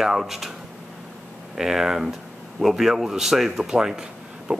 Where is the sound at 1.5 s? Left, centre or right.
Centre.